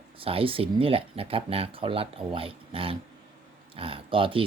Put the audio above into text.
สายสิญจน์นี่แหละนะครับนะเขารัดเอาไว้นะ ก็ที่